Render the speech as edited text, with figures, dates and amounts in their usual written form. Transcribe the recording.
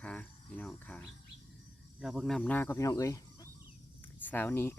ค่ะ พี่น้องค่ะ เราเบิ่งน้ำนาก่อนพี่น้องเอ้ย เช้านี้